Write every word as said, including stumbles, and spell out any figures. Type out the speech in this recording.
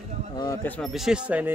त्यसमा विशेष चाहिने।